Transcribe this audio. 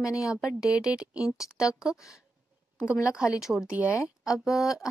मैंने यहाँ पर 1.5-1.5 इंच तक गमला खाली छोड़ दिया है। अब।